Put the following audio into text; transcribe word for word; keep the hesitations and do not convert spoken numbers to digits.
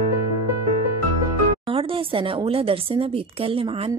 النهاردة يا سنة أولى درسنا بيتكلم عن.